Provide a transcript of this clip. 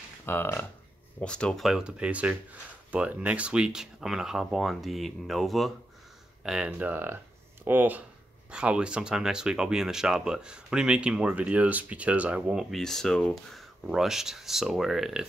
We'll still play with the Pacer, but next week I'm gonna hop on the Nova, and well, probably sometime next week I'll be in the shop, but I'm gonna be making more videos because I won't be so rushed. So where if